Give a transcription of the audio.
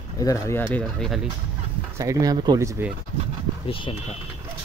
इधर हरियाली, इधर हरियाली, साइड में यहाँ पे कॉलेज भी है क्रिश्चियन का।